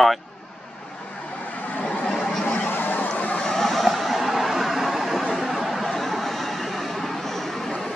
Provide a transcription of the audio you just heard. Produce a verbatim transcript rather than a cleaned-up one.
Night.